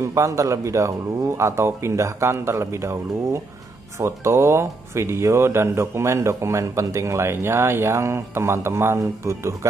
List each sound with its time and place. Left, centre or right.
0.0 s speech: right
4.0 s speech: right